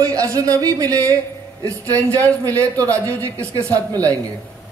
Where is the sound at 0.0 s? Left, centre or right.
Right.